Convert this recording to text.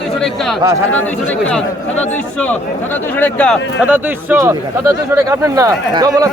200 টাকা, সাদা 200 টাকা, সাদা 200, সাদা 200 টাকা, সাদা 200, সাদা 200 টাকা। আপনার না ডবল।